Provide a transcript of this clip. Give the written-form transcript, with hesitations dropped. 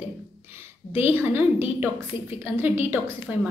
ದೇಹನ detoxify.